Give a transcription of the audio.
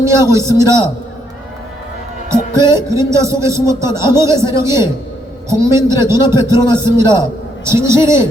승리하고 있습니다. 국회 그림자 속에 숨었던 암흑의 세력이 국민들의 눈앞에 드러났습니다. 진실이